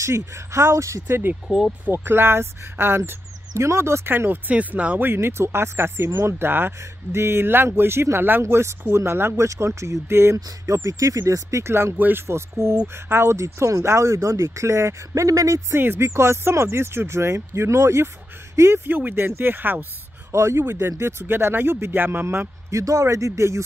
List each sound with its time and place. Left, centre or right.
0.0 s speech: right
5.0 s speech: right
6.8 s speech: right
9.5 s speech: right
10.3 s speech: right
15.7 s speech: right
18.9 s speech: right
20.2 s speech: right
22.7 s speech: right